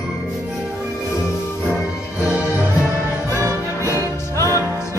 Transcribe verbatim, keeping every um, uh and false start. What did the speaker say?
Talk.